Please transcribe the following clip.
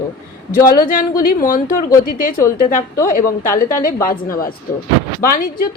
জলযানগুলি মন্থর গতিতে চলতে থাকতো এবং তালে তালে বাজনা বাজত। বাণিজ্য।